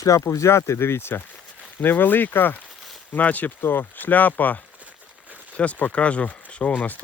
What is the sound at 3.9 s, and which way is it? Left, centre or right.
Speech, left.